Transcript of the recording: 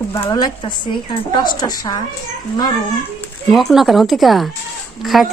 খুব ভালো লাগতাছে, এখানে টসটসা নরম। নক নকের হতিকা খাইতে।